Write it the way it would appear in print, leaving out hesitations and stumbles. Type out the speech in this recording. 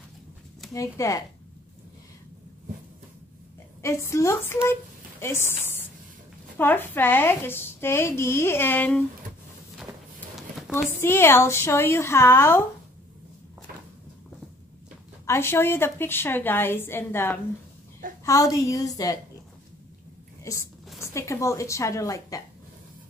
Like that. It looks like it's perfect, it's steady, and we'll see. I'll show you how. I show you the picture, guys, and how to use it. It's stickable each other like that.